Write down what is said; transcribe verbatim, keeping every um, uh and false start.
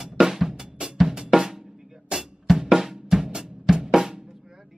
Tiga. Terus sebenarnya di